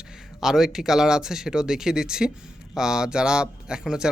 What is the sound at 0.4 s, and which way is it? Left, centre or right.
Speech, centre.